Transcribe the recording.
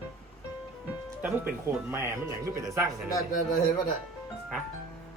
แต่มึงเป็นโคตรแม่มันอย่างที่เป็นแต่สร้างกันเลย ได้เห็นป่ะเนี่ย ฮะ